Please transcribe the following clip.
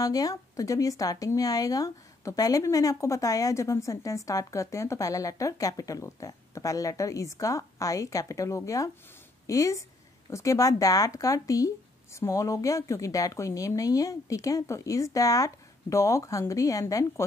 आ गया। तो जब ये स्टार्टिंग में आएगा तो पहले भी मैंने आपको बताया, जब हम सेंटेंस स्टार्ट करते हैं तो पहला लेटर कैपिटल होता है, तो पहला लेटर is का आई कैपिटल हो गया, इज. उसके बाद दैट का टी स्मॉल हो गया क्योंकि दैट कोई नेम नहीं है, ठीक है। तो is that dog hungry and then.